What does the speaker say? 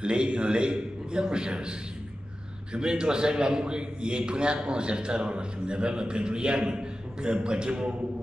Lei în lei, el nu știa să schimbe. Și vine într-o seară la muncă, ei punea acolo în sertarul ăla, și undeva pentru iarnă, că pe timpul.